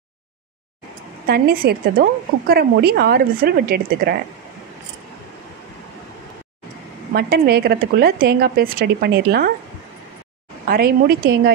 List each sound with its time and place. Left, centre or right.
1.2 s speech: right
7.2 s speech: right
10.7 s speech: right